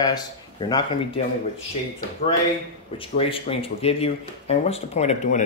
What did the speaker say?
You're not going to be dealing with shades of gray, which gray screens will give you. And what's the point of doing